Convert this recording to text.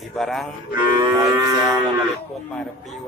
Barang. Nah, ini saya mau meliput, mereview.